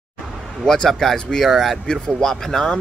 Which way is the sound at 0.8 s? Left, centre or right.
Centre.